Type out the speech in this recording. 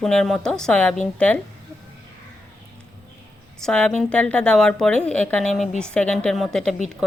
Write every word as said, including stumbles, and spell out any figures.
স্পুনের মতো সয়াবিন তেল। সয়াবিন তেলটা দেওয়ার পরে এখানে আমি বিশ সেকেন্ডের মতো এটা বিট।